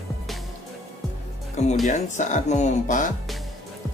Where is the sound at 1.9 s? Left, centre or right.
Left.